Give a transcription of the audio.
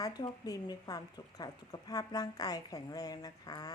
โชคดีมีความสุขค่ะ สุขภาพร่างกายแข็งแรงนะคะ